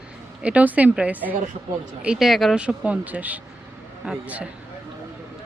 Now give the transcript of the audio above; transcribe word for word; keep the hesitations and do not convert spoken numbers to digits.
এটাও same price. এগারোশো পঞ্চাশ। এটা এগারোশো পঞ্চাশ। আচ্ছা।